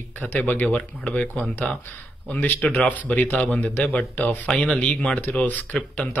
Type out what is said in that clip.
ಕತೆ ಬಗ್ಗೆ ವರ್ಕ್ ಮಾಡಬೇಕು ಅಂತ ಒಂದಿಷ್ಟು ಡ್ರಾಫ್ಟ್ಸ್ ಬರೀತಾ ಬಂದಿದ್ದೆ. ಬಟ್ ಫೈನಲ್ ಈಗ ಮಾಡ್ತಿರೋ ಸ್ಕ್ರಿಪ್ಟ್ ಅಂತ.